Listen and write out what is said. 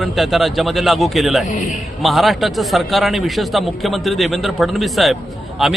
त्या त्या राज्यामध्ये लागू केलेलं आहे. महाराष्ट्राचं सरकार आणि विशेषतः मुख्यमंत्री देवेंद्र फडणवीस साहेब, आम्ही.